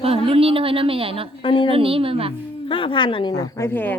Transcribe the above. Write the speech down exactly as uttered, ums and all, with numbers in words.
เออรุ่นนี้นะเฮ้ยนะแม่ใหญ่เนาะ อันนี้ รุ่นนี้มันแบบ ห้าพันอันนี้นะไม่แพง